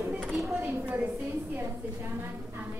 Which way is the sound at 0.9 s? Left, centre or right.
Right.